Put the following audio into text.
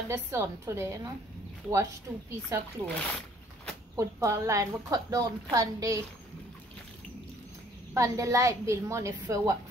The sun today, you know. Wash two pieces of clothes. Put on line. We cut down pan the light bill money for what.